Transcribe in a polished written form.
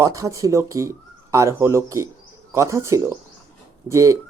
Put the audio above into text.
কথা ছিল কি আর হলো কি? কথা ছিল যে।